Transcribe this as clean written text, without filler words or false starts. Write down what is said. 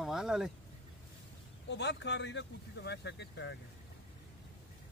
مان لالے۔ او بات کھا رہی نا کتی، تو میں شک چ پے گیا۔